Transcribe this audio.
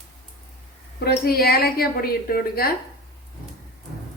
കുറച്ച് ഏലക്ക പൊടി ഇട്ട് കൊടുക്കുക.